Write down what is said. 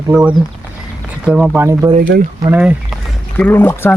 એટલું બધું ખેતરમાં પાણી ભરાઈ ગયું અને કેટલું નુકસાન.